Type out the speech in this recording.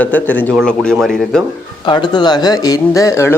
தெரிஞ்சு கொள்ளக்கூடிய மாதிரி இருக்கும். அடுத்ததாக இந்த